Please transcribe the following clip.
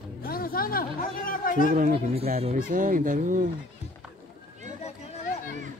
ठुलो ग्राउन्डमा खेल्ने केटाहरू रहेछ यिनीहरू।